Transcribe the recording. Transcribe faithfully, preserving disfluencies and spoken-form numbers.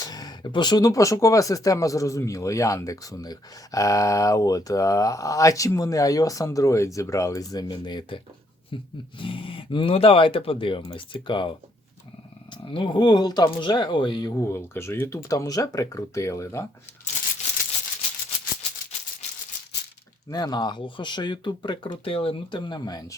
Пошу, ну, пошукова система, зрозуміло, Яндекс у них. А, от, а, а чим вони iOS, Android зібрались замінити? Ну, давайте подивимось, цікаво. Ну, Google там уже. Ой, Google кажу, YouTube там уже прикрутили, да? Не наглухо, що YouTube прикрутили, ну тим не менш.